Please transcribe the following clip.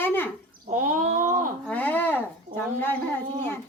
น่ะ โอ้ เออจำได้ไหมล่ะทีเนี้ย